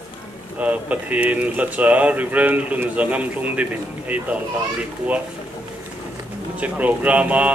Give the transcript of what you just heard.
Pathen lhacha Reverend Lunjangam Lhungdim in eidalhah nikho a, hiche program a.